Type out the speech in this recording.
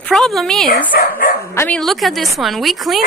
Problem is, I mean, look at this one. We clean